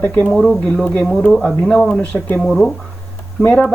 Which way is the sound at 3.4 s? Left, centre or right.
Left.